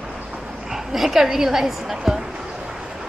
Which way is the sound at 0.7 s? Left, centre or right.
Centre.